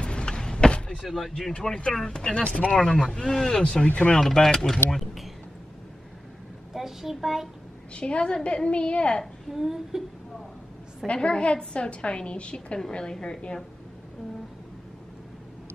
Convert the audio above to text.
They said like June 23rd, and that's tomorrow, and I'm like, ugh. So he come out of the back with one. Does she bite? She hasn't bitten me yet. And her head's so tiny, she couldn't really hurt you.